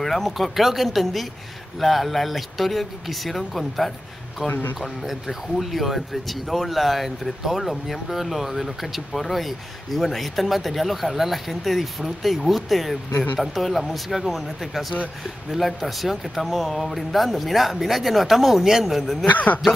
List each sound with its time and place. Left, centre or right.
0.0 s speech: centre
4.5 s a man's voice: left
4.7 s speech: centre
19.2 s a man's voice: left